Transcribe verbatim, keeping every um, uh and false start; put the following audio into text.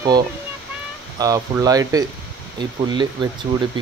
ഇപ്പോൾ ഫുള്ളായിട്ട് ഈ പുല്ല് വെച്ച് പിടിപ്പിക്കും.